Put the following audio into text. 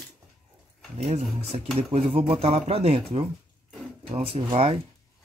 Beleza? Esse aqui depois eu vou botar lá pra dentro, viu? Então você vai.